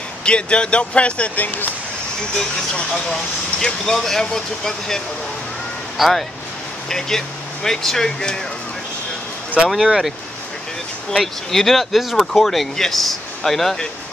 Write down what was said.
Don't press anything. Just do this on other arm. Get below the elbow to above the head, other arm. All right. Okay, make sure you get it. Tell me when you're ready. Okay, it's recording. Hey, you do not. This is recording. Yes. Oh, you know that? Okay.